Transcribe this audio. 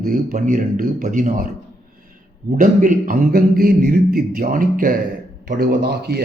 12, 16. உடம்பில் அங்கங்கே நிறுத்தி தியானிக்கப்படுவதாகிய.